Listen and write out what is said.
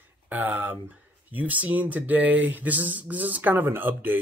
You've seen today, this is kind of an update.